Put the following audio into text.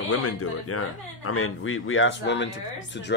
Women do it, yeah. I mean, we ask women to dress.